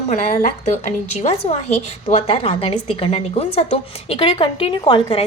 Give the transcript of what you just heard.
म्हणायला लागतं आणि जीवा जो आहे तो आता रागानेच तिकडनं निघून जातो. इकडे कंटिन्यू कॉल करायचा.